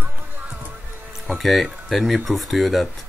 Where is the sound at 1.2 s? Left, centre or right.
Centre.